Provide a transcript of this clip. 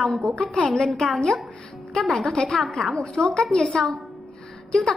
Của khách hàng lên cao nhất. Các bạn có thể tham khảo một số cách như sau. Chúng ta.